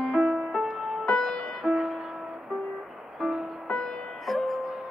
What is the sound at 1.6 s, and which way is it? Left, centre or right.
Music, centre.